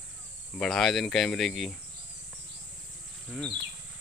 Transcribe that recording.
बढ़ाए दिन कैमरे की।